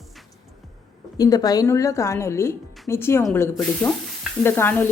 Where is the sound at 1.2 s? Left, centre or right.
Centre.